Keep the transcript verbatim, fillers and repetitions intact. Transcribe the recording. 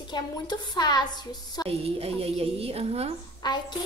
Que é muito fácil. Só Aí, aí, aí, aí, aham. Aí quem